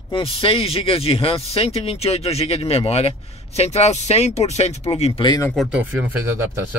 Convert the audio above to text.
Com 6 GB de RAM, 128 GB de memória, central 100% plug and play, não cortou fio, não fez adaptação.